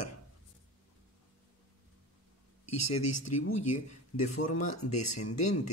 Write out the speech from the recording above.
Y se distribuye de forma descendente.